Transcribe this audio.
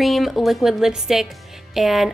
Cream liquid lipstick, and